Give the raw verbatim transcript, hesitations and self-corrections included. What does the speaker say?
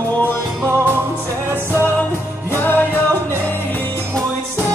回望這生，也有你陪。